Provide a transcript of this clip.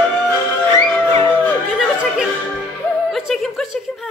Göze koş çekeyim. Koş çekeyim, koş çekeyim.